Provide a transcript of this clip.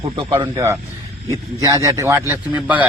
Photo काढून ठेवा. ज्या ज्या वाटल्यास तुम्ही बघा.